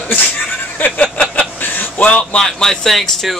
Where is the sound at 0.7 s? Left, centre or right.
Left.